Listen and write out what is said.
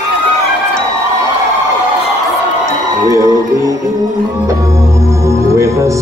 We'll begin with a